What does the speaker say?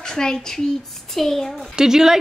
Try treats too. Did you like